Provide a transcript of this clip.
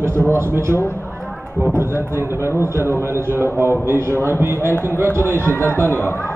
Mr. Ross Mitchell, for presenting the medals, General Manager of Asia Rugby, and congratulations, Antania.